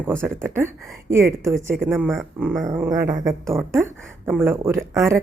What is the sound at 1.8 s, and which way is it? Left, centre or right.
Speech, centre.